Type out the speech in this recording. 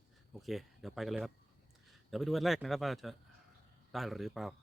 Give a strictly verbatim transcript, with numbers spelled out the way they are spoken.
โอเค เดี๋ยวไปกันเลยครับ เดี๋ยวไปดูอันแรกนะครับว่าจะได้หรือเปล่า